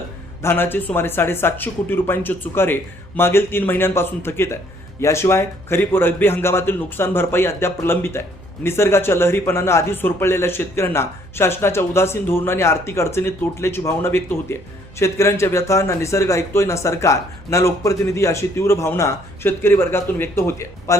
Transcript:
धानाचे सुमारे 750 कोटी रुपयांचे चुकारे मागील 3 महिन्यांपासून थकीत आहे. याशिवाय खरीप व रब्बी हंगामातील नुकसान भरपाई अद्याप प्रलंबित आहे. निसर्गाच्या लहरीपणानं आधीच होरपळलेल्या शेतकऱ्यांना शासनाच्या उदासीन धोरणाने आर्थिक अडचणीत लोटल्याची भावना व्यक्त होते. शेतकऱ्यांच्या व्यथा ना निसर्ग ऐकतोय, ना सरकार, ना लोकप्रतिनिधी, अशी तीव्र भावना शेतकरी वर्गातून व्यक्त होते.